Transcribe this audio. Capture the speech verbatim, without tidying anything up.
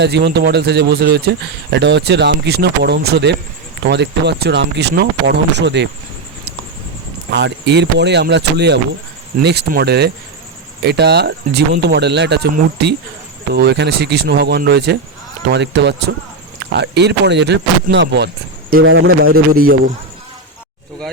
জীবন্ত মডেল সেজে বসে রয়েছে। এটা হচ্ছে রামকৃষ্ণ পরমহংসদেব। তোমরা দেখতে পাচ্ছ রামকৃষ্ণ পরমহংসদেব। আর এরপরে আমরা চলে যাব নেক্সট মডেলে। এটা জীবন্ত মডেল না, এটা হচ্ছে মূর্তি। তো এখানে শ্রীকৃষ্ণ ভগবান রয়েছে, তোমরা দেখতে পাচ্ছ। আর এরপরে যেটা পুতনা বধ। এবার আমরা বাইরে বেরিয়ে যাব। তো।